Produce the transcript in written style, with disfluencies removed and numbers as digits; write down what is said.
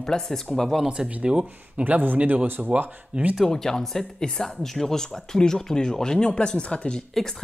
Place, c'est ce qu'on va voir dans cette vidéo. Donc là, vous venez de recevoir 8,47 € et ça, je le reçois tous les jours, tous les jours. J'ai mis en place une stratégie extrêmement